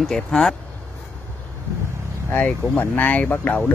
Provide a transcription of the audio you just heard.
Kịp hết. Đây của mình nay bắt đầu.